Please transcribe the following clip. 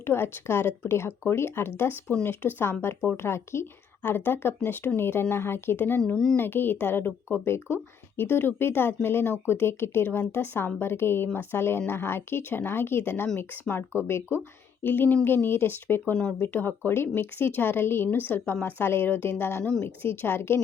ಅಚ್ಚ ಖಾರದ ಪುಡಿ ಹಾಕ್ಕೊಳ್ಳಿ. ಅರ್ಧ ಸ್ಪೂನ್ನಷ್ಟು ಸಾಂಬಾರು ಪೌಡ್ರ್ ಹಾಕಿ, ಅರ್ಧ ಕಪ್ನಷ್ಟು ನೀರನ್ನು ಹಾಕಿ ಇದನ್ನು ನುಣ್ಣಗೆ ಈ ಥರ ರುಬ್ಕೋಬೇಕು. ಇದು ರುಬ್ಬಿದಾದಮೇಲೆ ನಾವು ಕುದಿಯೋಕ್ಕಿಟ್ಟಿರುವಂಥ ಸಾಂಬಾರಿಗೆ ಈ ಮಸಾಲೆಯನ್ನು ಹಾಕಿ ಚೆನ್ನಾಗಿ ಇದನ್ನು ಮಿಕ್ಸ್ ಮಾಡ್ಕೋಬೇಕು. ಇಲ್ಲಿ ನಿಮಗೆ ನೀರು ಎಷ್ಟು ಬೇಕೋ ನೋಡಿಬಿಟ್ಟು ಹಾಕ್ಕೊಳ್ಳಿ. ಮಿಕ್ಸಿ ಜಾರಲ್ಲಿ ಇನ್ನೂ ಸ್ವಲ್ಪ ಮಸಾಲೆ ಇರೋದ್ರಿಂದ ನಾನು ಮಿಕ್ಸಿ ಜಾರ್ಗೆ.